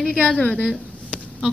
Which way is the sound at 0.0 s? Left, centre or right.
Left.